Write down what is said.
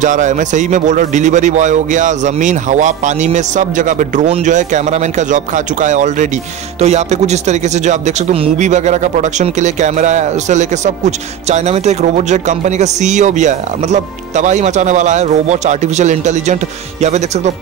जा रहा है। मैं सही में बोल रहा हूँ, डिलीवरी बॉय हो गया, ज़मीन, हवा, पानी में सब जगह पे ड्रोन जो है कैमरामैन का जॉब खा चुका है ऑलरेडी। तो यहाँ पे कुछ इस तरीके से जो आप देख सकते हो मूवी वगैरह का प्रोडक्शन के लिए कैमरा से लेके सब कुछ। चाइना में तो एक रोबोट जेट कंपनी का CEO भी है, मतलब तबाही मचाने वाला है robots, artificial intelligent. यहाँ पे देख सकते हो।